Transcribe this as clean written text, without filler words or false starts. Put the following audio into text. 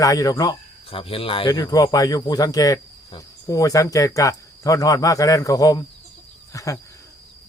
ลายอยู่ดอกเนาะ ครับเห็นหลาย เห็นอยู่ทั่วไปอยู่ผู้สังเกต ครับ ผู้สังเกตกะทอนหอดมากกะแล่นเขาหม